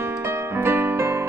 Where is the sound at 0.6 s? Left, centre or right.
Right.